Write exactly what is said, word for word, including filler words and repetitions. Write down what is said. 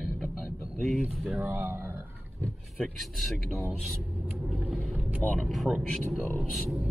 And I believe there are fixed signals on approach to those.